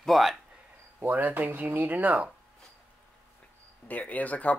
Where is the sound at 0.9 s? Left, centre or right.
Right.